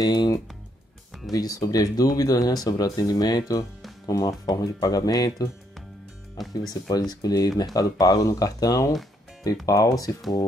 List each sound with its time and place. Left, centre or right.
0.0 s speech: left
1.3 s speech: left
6.7 s speech: left